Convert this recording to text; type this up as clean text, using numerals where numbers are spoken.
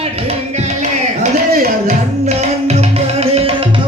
அதே அண்ணம் தானே.